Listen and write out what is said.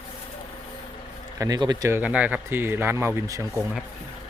คันนี้ก็ไปเจอกันได้ครับที่ร้านมาวินเชียงกงนะครับ